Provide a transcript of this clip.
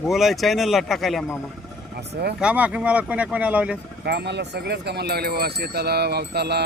बोलाय चॅनलला टाकायला मामा. असं. कामा मला कोण्या कोण्या लावले? कामाला सगळ्याच कामाला लागले बाबा, शेताला, वावताला.